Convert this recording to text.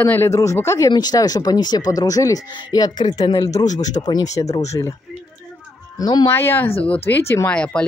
Тоннели дружбы. Как я мечтаю, чтобы они все подружились и открыть тоннель дружбы, чтобы они все дружили. Но Майя, вот видите, Майя.